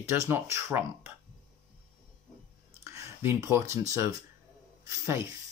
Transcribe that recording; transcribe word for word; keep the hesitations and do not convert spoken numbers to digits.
It does not trump the importance of faith.